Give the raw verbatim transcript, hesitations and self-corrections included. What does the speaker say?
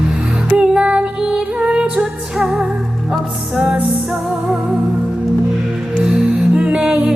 난 이름조차 없었어. 매일.